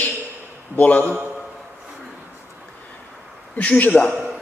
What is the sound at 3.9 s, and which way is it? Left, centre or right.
Speech, centre.